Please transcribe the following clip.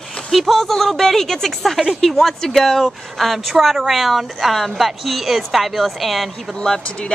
He pulls a little bit, he gets excited, he wants to go trot around, but he is fabulous and he would love to do that.